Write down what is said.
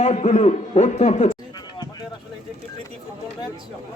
গুলো অত্যন্ত। আমাদের আসলে এই যে একটি প্রীতি ফুটবল ম্যাচ।